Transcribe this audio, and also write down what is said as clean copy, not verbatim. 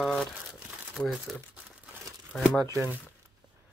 Card with, I imagine,